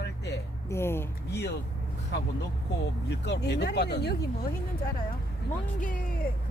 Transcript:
할 때 네. 미역하고 넣고 밀가루 배급받은 옛날에는 여기 뭐 했는지 알아요? 멍게.